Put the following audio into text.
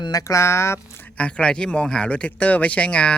นะครับใครที่มองหารถแทรกเตอร์ไว้ใช้งา